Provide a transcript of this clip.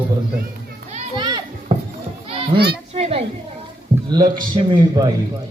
तोपर्यंत. लक्ष्मीबाई. लक्ष्मीबाई.